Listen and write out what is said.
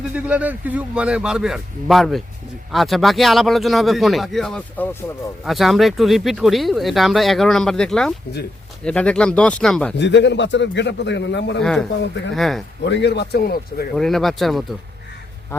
দিদিগুলো কিছু মানে বাড়বে আর কি। বাড়বে। আচ্ছা, বাকি আলাপ আলোচনা হবে ফোনে। বাকি আবার আলোচনা হবে। আচ্ছা, আমরা একটু রিপিট করি। এটা আমরা 11 নাম্বার দেখলাম। জি। এটা দেখলাম 10 নাম্বার। জি, দেখেন বাচ্চাটার গেটআপটা দেখেন, নাম্বারটা উচ্চ পাওয়ার দেখেন। হরিণের বাচ্চা মনে হচ্ছে দেখেন। হরিণা বাচ্চার মতো।